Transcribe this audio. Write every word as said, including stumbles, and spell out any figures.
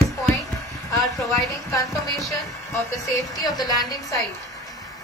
Point are providing confirmation of the safety of the landing site.